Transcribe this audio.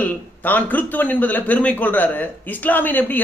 தான் கிறிஸ்துவன் என்பதில் பெருமை கொள்றாரு. இஸ்லாமியன் எப்படி?